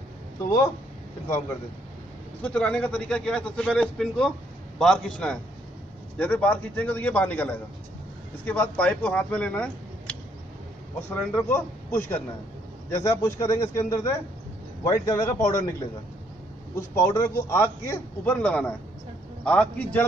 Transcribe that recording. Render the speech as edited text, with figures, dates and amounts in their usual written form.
तो वो इन्फॉर्म कर दे। इसको चलाने का तरीका क्या है, सबसे पहले इस पिन को बाहर खींचना है। जैसे बाहर खींचेंगे तो ये बाहर निकल आएगा। इसके बाद पाइप को हाथ में लेना है और सिलेंडर को पुश करना है। जैसे आप पुश करेंगे इसके अंदर से व्हाइट कलर का पाउडर निकलेगा। उस पाउडर को आग के ऊपर लगाना है, आग की जड़।